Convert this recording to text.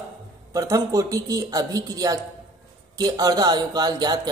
प्रथम कोटि की अभिक्रिया के अर्ध आयुकाल ज्ञात।